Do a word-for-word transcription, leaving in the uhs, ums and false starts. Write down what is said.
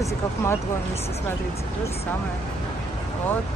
Как в Макдональдсе, смотрите, то же самое. Вот.